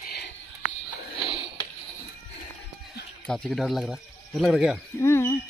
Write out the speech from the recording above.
चाची को डर लग रहा, डर लग रहा क्या?